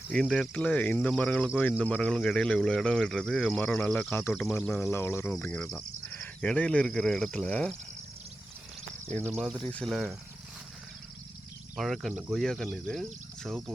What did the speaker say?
இந்த இடத்துல இந்த மரங்களுக்கும் இந்த மரங்களுக்கும் இடையில இவ்வளோ இடம் விடுறது மரம் நல்லா காத்தோட்டமாக இருந்தால் நல்லா வளரும் அப்படிங்கிறது தான். இடையில இருக்கிற இடத்துல இந்த மாதிரி சில பழக்கன்று, கொய்யா கன்று, இது சிவப்பு.